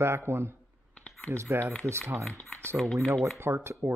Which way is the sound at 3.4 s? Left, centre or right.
Right.